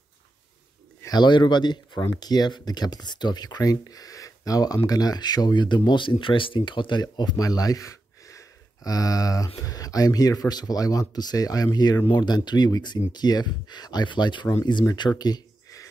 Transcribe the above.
Hello everybody from Kiev, the capital city of Ukraine. Now I'm gonna show you the most interesting hotel of my life. I am here, first of all, I want to say I am here more than 3 weeks in Kiev. I flight from Izmir, Turkey.